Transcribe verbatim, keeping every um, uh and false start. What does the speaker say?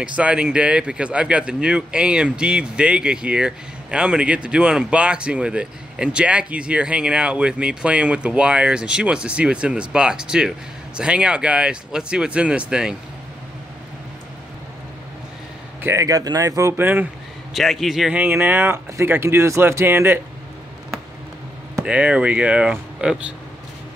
Exciting day because I've got the new A M D Vega here, and I'm gonna get to do an unboxing with it. And Jackie's here hanging out with me, playing with the wires, and she wants to see what's in this box too. So hang out, guys. Let's see what's in this thing. Okay, I got the knife open. Jackie's here hanging out. I think I can do this left-handed. There we go. Oops.